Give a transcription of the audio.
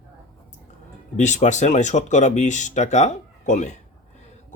20%, মানে শতকরা 20 টাকা কমে।